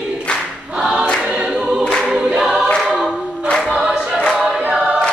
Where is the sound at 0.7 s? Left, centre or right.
Centre.